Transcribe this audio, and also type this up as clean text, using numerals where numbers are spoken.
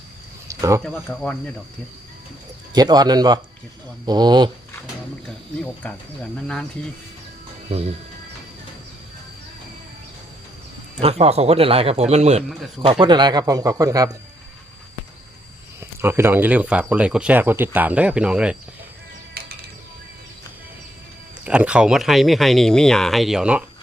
เอา แต่ว่าก็อ่อนอยู่ดอกเจ็ด เจ็ดอ่อนนั่นบ่ เจ็ดอ่อน โอ้ แต่ว่ามันก็มีโอกาสคือกันนานๆที อ่ะพ่อขอบคุณหลายๆครับผมมันมืด มันก็สูง ขอบคุณหลายๆครับผมขอบคุณครับเอาพี่น้องอย่าลืมฝากกดไลค์กดแชร์กดติดตามเด้อพี่น้องเลยอันเข่ามัดให้ไม่ให้นี่มีหยาให้เดียวเนาะ